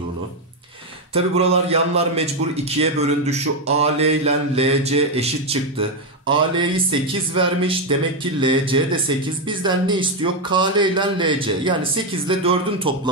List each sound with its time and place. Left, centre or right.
1.1 s mantra: centre